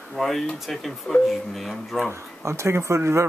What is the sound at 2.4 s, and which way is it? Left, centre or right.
Speech, right.